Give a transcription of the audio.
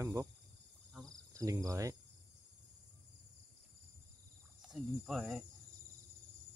Tembok. Apa? Sending baik. Sending baik.